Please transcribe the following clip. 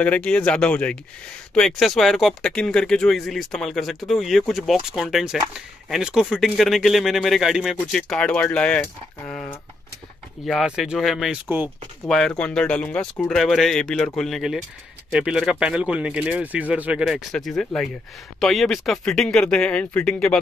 लग रहा है कि ये ज़्यादा हो जाएगी, तो एक्सेस वायर को आप टक इन करके जो इजीली इस्तेमाल कर सकते हो। तो ये कुछ बॉक्स कॉन्टेंट्स है। एंड इसको फिटिंग करने के लिए मैंने मेरे गाड़ी में कुछ एक कार्ड वार्ड लाया है। यहाँ से जो है मैं इसको वायर को अंदर डालूंगा। स्क्रू ड्राइवर है ए पिलर खोलने के लिए, ए पिलर का पैनल खोलने के लिए, सीजर्स वगैरह एक्स्ट्रा चीज़ें लाई है। तो आइए अब इसका फिटिंग करते हैं एंड फिटिंग के बाद।